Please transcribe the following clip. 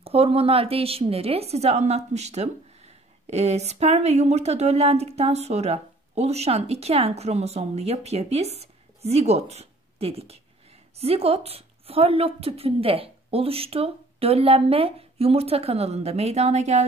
Hormonal değişimleri size anlatmıştım. Sperm ve yumurta döllendikten sonra oluşan 2N kromozomlu yapıya biz zigot dedik. Zigot fallop tüpünde oluştu. Döllenme yumurta kanalında meydana geldi.